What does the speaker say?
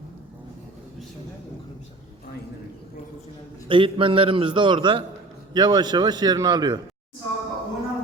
Eğitmenlerimiz de orada yavaş yavaş yerini alıyor. Sahada oynar.